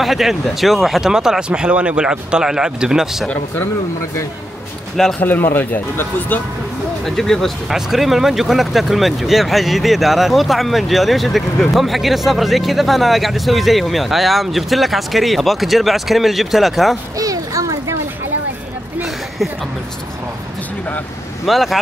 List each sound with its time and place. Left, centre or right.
0.0 s speech: centre
5.2 s speech: left
7.1 s speech: centre
17.2 s children playing: right
19.0 s a sound: centre
21.5 s speech: centre